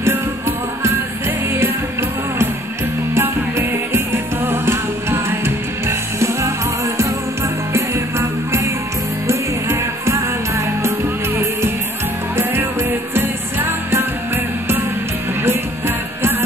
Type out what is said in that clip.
You all I say more. Come ready for our life. We all know monkey, mommy. We have a life only. There with the sound. We have got.